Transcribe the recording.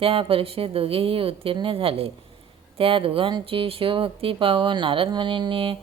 त्या परीक्षेत दोघेही उत्तीर्ण झाले. त्या दोघांची शिवभक्ती पाहून नारद मुनींनी.